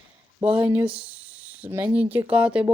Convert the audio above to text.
Богиню мені тікати, бо.